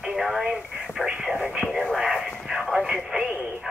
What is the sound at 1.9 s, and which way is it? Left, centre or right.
Radio, centre.